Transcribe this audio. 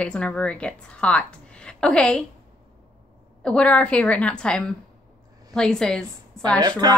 Whenever it gets hot. Okay. What are our favorite nap time places slash rides?